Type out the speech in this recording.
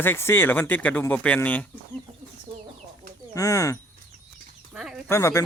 เซ็กซี่แล้วเพิ่นติดกระดุมบ่เป็นนี่ เพิ่นว่าเป็น